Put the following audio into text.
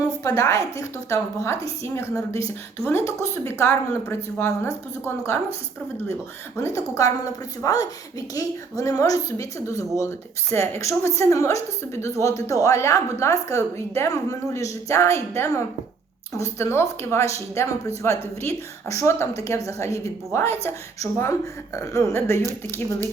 Впадає, тих, хто там в багатих сім'ях народився, то вони таку собі карму напрацювали. У нас по закону карми все справедливо. Вони таку карму напрацювали, в якій вони можуть собі це дозволити. Все. Якщо ви це не можете собі дозволити, то аля, будь ласка, йдемо в минулі життя, йдемо в установки ваші, йдемо працювати в рід. А що там таке взагалі відбувається, що вам ну, не дають такі великі.